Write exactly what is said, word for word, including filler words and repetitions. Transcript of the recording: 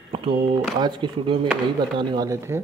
तो आज के स्टूडियो में यही बताने वाले थे।